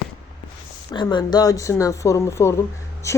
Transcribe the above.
Hemen daha öncesinden sorumu sordum.